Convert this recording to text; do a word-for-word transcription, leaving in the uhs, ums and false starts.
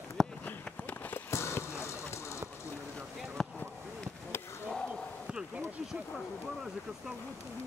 Спокойно, спокойно, ребята, хорошо. Женька, вот ничего страшного, два разика стал, вот.